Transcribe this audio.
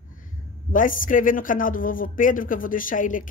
Vai se inscrever no canal do Vovô Pedro, que eu vou deixar ele aqui.